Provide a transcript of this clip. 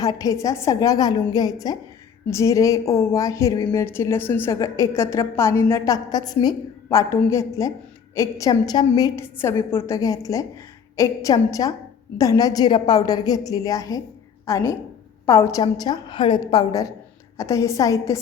हा ठेचा सगळा घालून घ्यायचा आहे. जिरे, ओवा, हिरवी मिरची, लसूण सगळं एकत्र पाणी न टाकताच मी वाटून घेतलं आहे. 1 चमचा मीठ चवीपुरतं घेतलं आहे. 1 चमचा धना जिरा पावडर घेतलेली आहे आणि पाव चमचा हळद पावडर. आता हे साहित्य.